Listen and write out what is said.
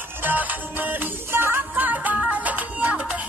रात में। डाका डाल दिया।